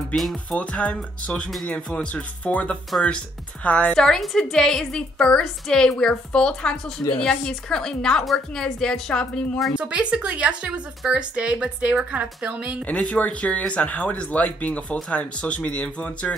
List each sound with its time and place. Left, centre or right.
0.1 s speech: centre
0.6 s a woman's voice: centre
3.9 s a woman's voice: centre
9.8 s speech: centre
12.8 s a woman's voice: centre